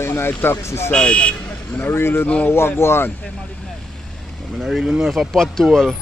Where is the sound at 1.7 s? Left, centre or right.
Left.